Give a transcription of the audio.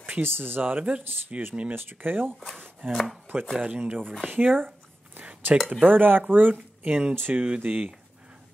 Pieces out of it. Excuse me, Mr. Kale, and put that in over here. Take the burdock root into the